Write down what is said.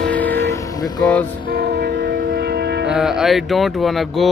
Because I don't wanna go.